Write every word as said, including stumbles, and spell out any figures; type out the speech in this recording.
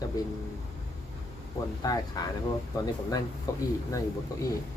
จะบิน วนใต้ขานะเพราะตอนนี้ผมนั่งเก้าอี้นั่งอยู่บนเก้าอี้